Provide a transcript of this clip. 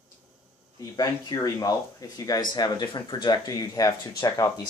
The BenQ remote. If you guys have a different projector, you'd have to check out the